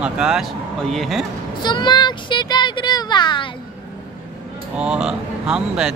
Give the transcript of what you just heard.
आकाश और ये हैं सुमाक्षित अग्रवाल। और हम बैठे।